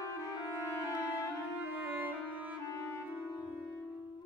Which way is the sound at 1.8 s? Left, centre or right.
Right.